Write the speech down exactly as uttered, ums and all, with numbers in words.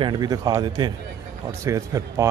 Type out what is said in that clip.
Stand भी दिखा देते हैं और सेहत फिर।